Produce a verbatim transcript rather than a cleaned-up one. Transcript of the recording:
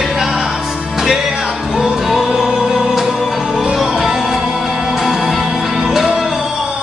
De algodón.